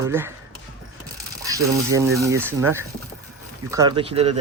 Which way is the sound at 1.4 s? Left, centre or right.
Centre.